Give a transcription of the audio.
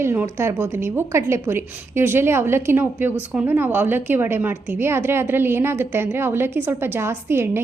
ಇಲ್ಲಿ ನೋಡ್ತಾ ಇರ್ಬೋದು ನೀವು ಕಡಲೆಪುರಿ. ಯೂಶ್ವಲಿ ಅವಲಕ್ಕಿನ ಉಪಯೋಗಿಸ್ಕೊಂಡು ನಾವು ಅವಲಕ್ಕಿ ವಡೆ ಮಾಡ್ತೀವಿ. ಆದರೆ ಅದರಲ್ಲಿ ಏನಾಗುತ್ತೆ ಅಂದರೆ ಅವಲಕ್ಕಿ ಸ್ವಲ್ಪ ಜಾಸ್ತಿ ಎಣ್ಣೆ.